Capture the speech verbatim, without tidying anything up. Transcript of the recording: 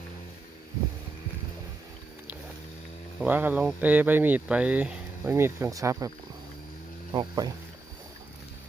ว่ากันลองเตะใบมีดไปใบมีดเครื่องซับครับ ออกไป